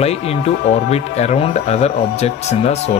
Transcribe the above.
Fly into orbit around other objects in the solar.